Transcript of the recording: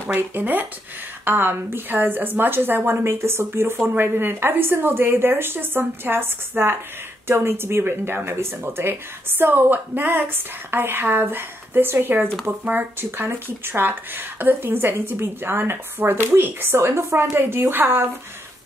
Write in it, because as much as I want to make this look beautiful and write in it every single day, there's just some tasks that don't need to be written down every single day. So next I have this right here as a bookmark to kind of keep track of the things that need to be done for the week. So in the front I do have